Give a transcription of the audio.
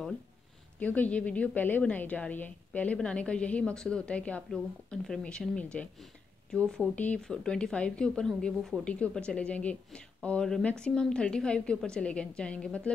क्योंकि ये वीडियो पहले बनाई जा रही है। पहले बनाने का यही मकसद होता है कि आप लोगों को इन्फॉर्मेशन मिल जाए। जो 40 25 के ऊपर होंगे वो 40 के ऊपर चले जाएंगे और मैक्सिमम 35 के ऊपर चले जाएंगे। मतलब।